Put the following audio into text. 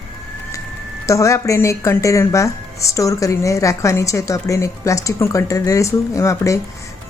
તો હવે આપણે એને એક કન્ટેનરમાં સ્ટોર કરીને રાખવાની છે. તો આપણે એને એક પ્લાસ્ટિકનું કન્ટેનર લઈશું, એમાં આપણે